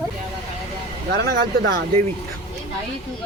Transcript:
गारणा घालतो ना देवीक.